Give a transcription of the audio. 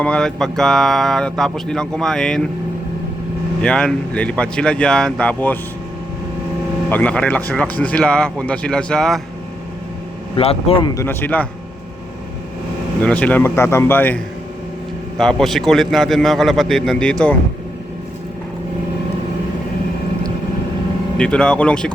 Mga pagkatapos nilang kumain, yan, lilipad sila dyan. Tapos pag nakarelax-relax na sila, punta sila sa platform, doon na sila. Doon na sila magtatambay. Tapos si Kulit natin, mga kalapatid, nandito. Dito nakakulong si